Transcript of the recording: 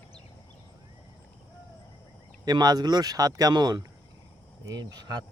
এই মাছগুলোর স্বাদ কেমন? এর স্বাদ।